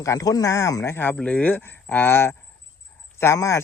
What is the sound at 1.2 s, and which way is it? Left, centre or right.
Speech, centre.